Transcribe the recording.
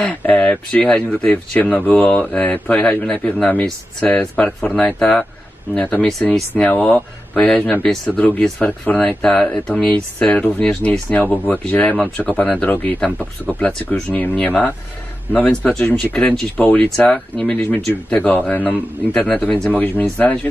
Przyjechaliśmy tutaj, w ciemno było, pojechaliśmy najpierw na miejsce z Park Fortnite'a, to miejsce nie istniało. Pojechaliśmy na miejsce drugie z Park Fortnite'a, to miejsce również nie istniało, bo był jakiś remont, przekopane drogi i tam po prostu tego placyku już nie ma. No więc zaczęliśmy się kręcić po ulicach, nie mieliśmy tego, no, internetu, więc nie mogliśmy nic znaleźć, więc